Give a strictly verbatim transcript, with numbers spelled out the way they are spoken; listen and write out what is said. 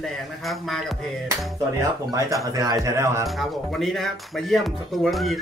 แดงนะครับ มากับเพจ สวัสดีครับ ผมไบค์จาก อาร์ ซี ไอ Channel ครับ ครับผมวันนี้นะครับมาเยี่ยมสตูทันที